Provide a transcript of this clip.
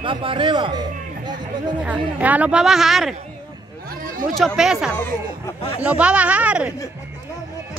Va para arriba. Ya los va a bajar. Mucho pesa. Los va a bajar.